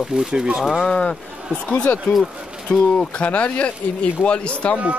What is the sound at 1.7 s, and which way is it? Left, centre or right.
Speech, left.